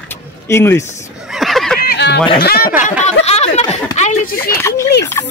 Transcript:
English. अहिले चाहिँ के English?